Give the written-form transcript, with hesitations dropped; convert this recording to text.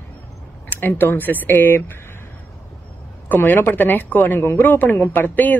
Entonces, como yo no pertenezco a ningún grupo, ningún partido,